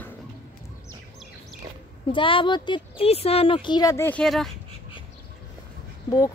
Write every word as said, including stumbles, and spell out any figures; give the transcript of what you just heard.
जब त्यति सानो किरा देखेर भोक।